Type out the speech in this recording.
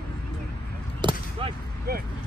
Good. Good.